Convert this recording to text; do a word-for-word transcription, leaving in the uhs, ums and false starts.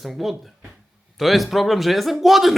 Jestem głodny. To jest problem, że jestem głodny.